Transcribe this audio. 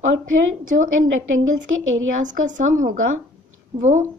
और फिर जो इन रेक्टेंगल्स के एरियाज का सम होगा वो